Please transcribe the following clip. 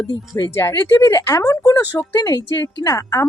অধিক হয়ে যায়। পৃথিবীর এমন কোনো শক্তি নেই যে কিনা।